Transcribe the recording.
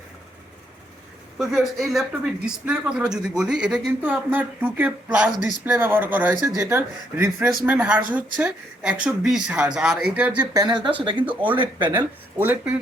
তো ভিউয়ার্স, এই ল্যাপটপের ডিসপ্লের কথাটা যদি বলি, এটা কিন্তু আপনার 2K+ display ব্যবহার করা হয়েছে, যেটার রিফ্রেশমেন্ট হার্জ হচ্ছে 120 হার্জ। আর এটার যে প্যানেলটা সেটা কিন্তু OLED panel. OLED panel.